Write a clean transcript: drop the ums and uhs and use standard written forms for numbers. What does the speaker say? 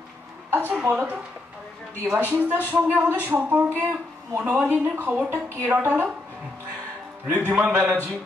আচ্ছা বলো তো, দেবাশিসদার সঙ্গে আমাদের সম্পর্কে মনোমালিন্যের খবরটা কে রটালো? ঋদ্ধিমান ব্যানার্জি।